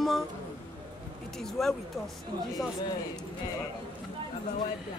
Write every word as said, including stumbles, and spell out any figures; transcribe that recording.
It is well with us in Jesus' name. Bàbá wa dà.